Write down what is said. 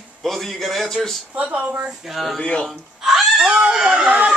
Both of you got answers? Flip over. Reveal. Oh my God.